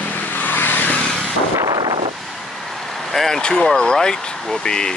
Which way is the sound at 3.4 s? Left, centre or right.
Left.